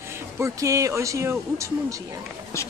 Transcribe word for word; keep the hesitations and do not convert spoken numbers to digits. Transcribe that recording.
Porque hoje é o último dia. Acho.